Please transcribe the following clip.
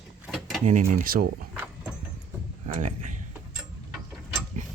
นี่นี่นี่โซ่ นั่นแหละ